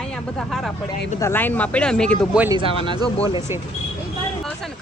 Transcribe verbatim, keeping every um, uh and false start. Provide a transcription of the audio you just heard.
અહીંયા બધા હારા પડ્યા, અહીં બધા લાઈનમાં પડ્યા. મેં કીધું બોલી જવાના, જો બોલે છે. છે ને.